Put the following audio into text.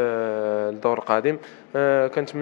للدور القادم. كنتمنى.